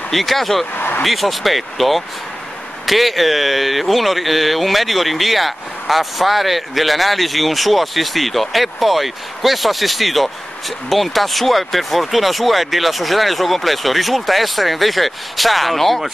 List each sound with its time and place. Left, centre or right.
0.1 s speech: centre
0.7 s speech: left
1.0 s speech: centre